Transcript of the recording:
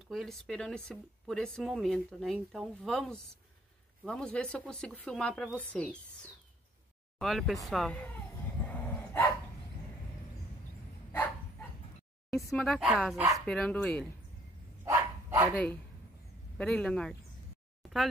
Com ele esperando por esse momento, né? Então vamos ver se eu consigo filmar pra vocês. Olha, pessoal. Em cima da casa, esperando ele. Peraí. Peraí, Leonardo. Tá.